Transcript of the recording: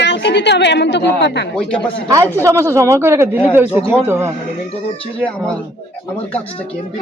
কালকে দিতে হবে এমন তো কোনো কথা না। ওই ক্যাপাসিটি আইছি সমস্যা জমা করে রেখে দিলি তো হইছে, দিবি তো, হ্যাঁ। মানে মেন কথা হচ্ছে যে আমার আমার কাজটা কি এমপি।